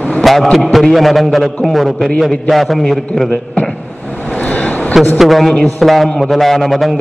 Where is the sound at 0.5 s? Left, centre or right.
Centre.